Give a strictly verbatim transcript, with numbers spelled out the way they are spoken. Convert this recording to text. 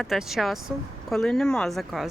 Та часу, коли нема заказу.